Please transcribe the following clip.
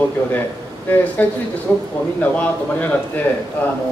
東京で。で、スカイツリーってすごくこうみんなわーっと盛り上がって、